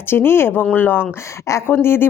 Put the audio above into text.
চিনি এবং লং। এখন দিয়ে দিব।